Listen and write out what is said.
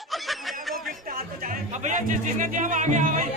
अब भैया जिसने दिया वो आगे आ भाई।